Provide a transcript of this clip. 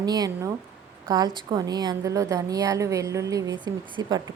ఆనియన్ను కాల్చుకొని అందులో ధనియాలు, వెల్లుల్లి వేసి మిక్సీ పట్టు.